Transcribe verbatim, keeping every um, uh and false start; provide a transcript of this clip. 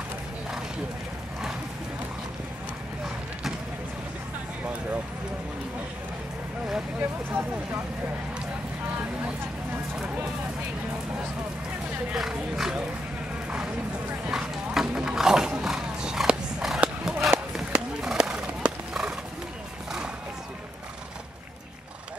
Come on, girl.